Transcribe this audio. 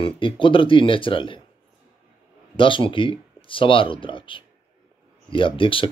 एक कुदरती नेचुरल है, 10 मुखी सवार रुद्राक्ष। ये आप देख सकते।